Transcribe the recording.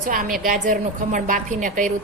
આ મેં ગાજરનું ખમણ બાફીને કર્યું.